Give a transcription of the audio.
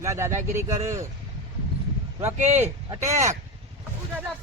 ના દાદાગીરી કરે. રોકી અટેક.